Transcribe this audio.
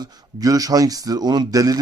Görüş hangisidir? Onun delili.